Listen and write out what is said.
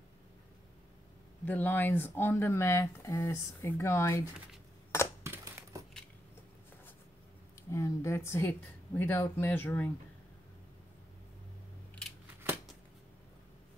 The lines on the mat as a guide, and that's it, without measuring.